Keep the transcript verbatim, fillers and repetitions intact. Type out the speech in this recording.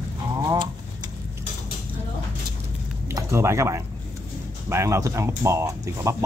Đó. Cơ bản các bạn, bạn nào thích ăn bắp bò thì gọi bắp bò.